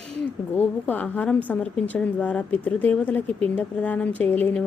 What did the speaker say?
గోవుకు ఆహారం సమర్పించడం ద్వారా పితృదేవతలకి పిండ ప్రదానం చేయలేని.